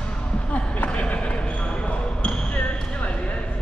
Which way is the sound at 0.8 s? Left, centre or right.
Left.